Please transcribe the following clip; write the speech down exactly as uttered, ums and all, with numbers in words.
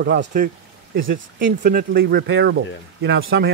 Class two is it's infinitely repairable. Yeah. You know, if somehow